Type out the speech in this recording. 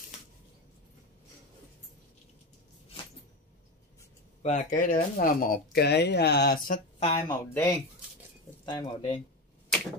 Và kế đến là một cái xách tay màu đen, xách tay màu đen.